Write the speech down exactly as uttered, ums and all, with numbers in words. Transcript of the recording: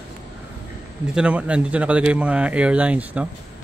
Dito naman, nandito nakalagay yung mga airlines, no?